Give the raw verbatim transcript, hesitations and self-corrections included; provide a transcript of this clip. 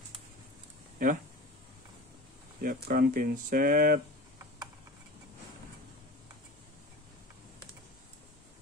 Ya. Siapkan pinset.